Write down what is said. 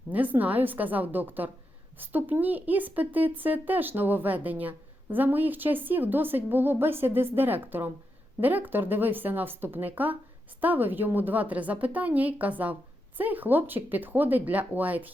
Не знаю, сказав доктор. Вступні іспити – це теж нововведення. За моїх часів досить було бесіди з директором. Директор дивився на вступника, ставив йому два-три запитання і казав: цей хлопчик підходить для Уайт.